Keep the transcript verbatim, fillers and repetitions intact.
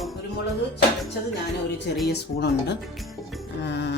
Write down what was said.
കുരുമുളക് ചതച്ചത് ഞാൻ ഒരു ചെറിയ സ്പൂണുണ്ട്. ആ,